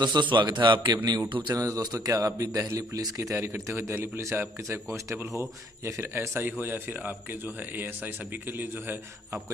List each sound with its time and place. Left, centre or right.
0.0 s a man's voice: right
1.5 s a man's voice: right